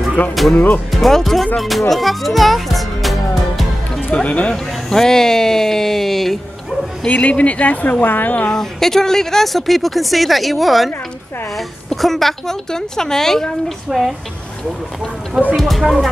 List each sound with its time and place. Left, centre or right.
0.4 s speech: centre
1.6 s music: centre
4.1 s speech: left
4.8 s speech: centre
7.1 s speech: left
8.5 s a woman's voice: centre
13.8 s speech: centre
15.5 s speech: centre